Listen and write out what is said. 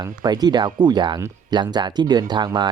ไปที่ดาวกู้หยาง หลังจากที่เดินทางมา